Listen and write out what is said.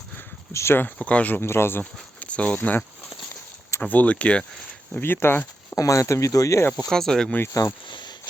Ще покажу вам зразу. Це одне. Вулики Віта. У мене там відео є, я показую, як ми їх там.